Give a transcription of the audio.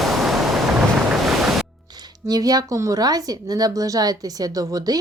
Ні в якому разі не наближайтеся до води.